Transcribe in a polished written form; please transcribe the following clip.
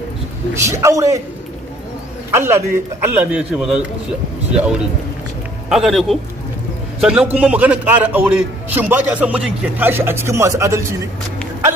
Shi aure Allah ne ya ce maza su yi aure. Haka ne ko? Sannan kuma maganar ƙara aure, shin ba kya son mijinki ya tashi a cikin masu adalci ne?